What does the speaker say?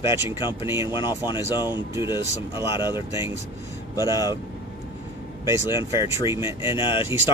Dispatching company and went off on his own due to a lot of other things, but basically unfair treatment. And he